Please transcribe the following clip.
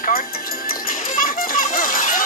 Card.